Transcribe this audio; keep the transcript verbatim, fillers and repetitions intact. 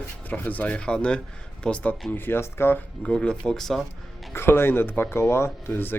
Trochę zajechany po ostatnich jazdkach, gogle Foxa, kolejne dwa koła, tu jest.